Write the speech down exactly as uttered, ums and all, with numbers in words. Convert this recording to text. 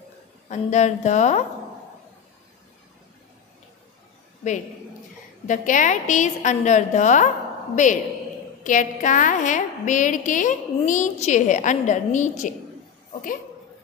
Under the bed. The cat is under the bed. Cat कहाँ है? Bed के नीचे है, अंडर नीचे। ओके।